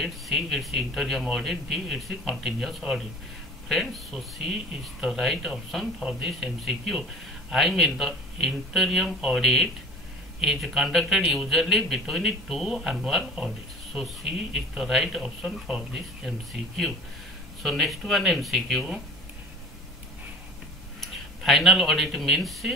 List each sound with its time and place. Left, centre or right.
0.0 s a man's voice: centre
21.0 s speech: centre